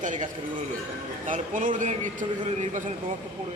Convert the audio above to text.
তারিখ আজকে রুল হলো, তাহলে 15 দিনের স্থগিত হলে নির্বাচনের প্রভাবটা পড়বে।